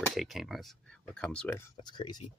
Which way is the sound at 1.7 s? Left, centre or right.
Left.